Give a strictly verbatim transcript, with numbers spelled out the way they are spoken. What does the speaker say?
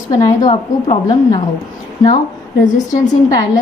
बनाए तो आपको प्रॉब्लम ना हो। Now resistance in parallel.